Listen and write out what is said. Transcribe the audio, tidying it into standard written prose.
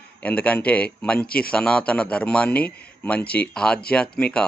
ఎందుకంటే మంచి సనాతన ధర్మాన్ని, మంచి ఆధ్యాత్మిక.